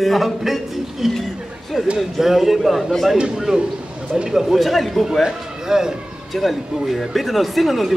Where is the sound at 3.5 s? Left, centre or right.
Centre.